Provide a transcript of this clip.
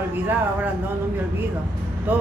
Olvidaba, ahora no, no me olvido. Todo.